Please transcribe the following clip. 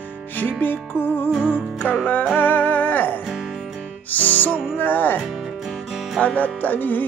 響くから、そんなあなたに。